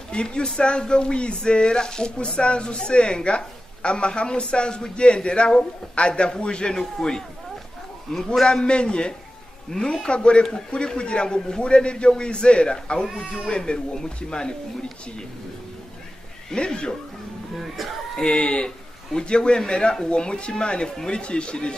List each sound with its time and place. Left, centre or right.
0.1 s a man's voice: left
9.7 s a man's voice: centre
10.0 s speech: left
13.0 s speech: centre
13.5 s speech: centre
16.5 s speech: left
17.6 s speech: centre
18.2 s speech: left